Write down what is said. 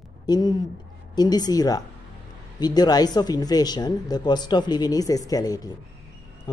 In this era, with the rise of inflation, the cost of living is escalating.